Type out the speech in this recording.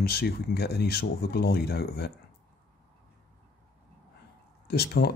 And see if we can get any sort of a glide out of it. This part